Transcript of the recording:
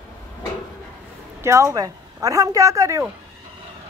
क्या हुआ है? और हम क्या कर रहे हो?